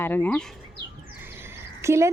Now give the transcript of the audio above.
பாருங்க. கிளறி.